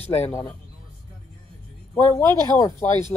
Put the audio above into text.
laying on it. Why the hell are flies